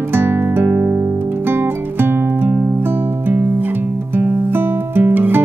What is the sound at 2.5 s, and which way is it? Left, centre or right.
Music, right.